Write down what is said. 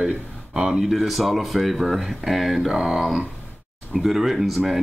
You did us all a favor, and good riddance, man.